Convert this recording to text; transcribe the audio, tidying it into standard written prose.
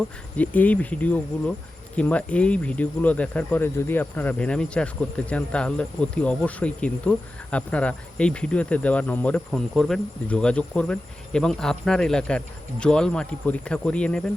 যে এই ভিডিওগুলো কিংবা এই ভিডিওগুলো দেখার পরে যদি আপনারা ভেনামি চাষ করতে চান, তাহলে অতি অবশ্যই কিন্তু আপনারা এই ভিডিওতে দেওয়া নম্বরে ফোন করবেন, যোগাযোগ করবেন এবং আপনার এলাকার জল মাটি পরীক্ষা করিয়ে নেবেন।